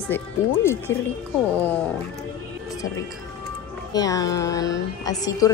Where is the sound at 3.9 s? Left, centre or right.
Centre.